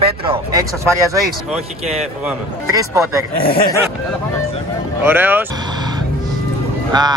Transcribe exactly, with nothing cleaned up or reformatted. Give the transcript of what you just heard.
Πέτρο, έχεις ασφάλεια ζωής; Όχι και φοβάμαι. Τρεις πότερ. Ωραίος.